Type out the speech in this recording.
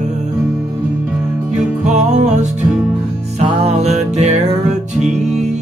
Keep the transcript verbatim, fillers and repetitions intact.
You call us to solidarity.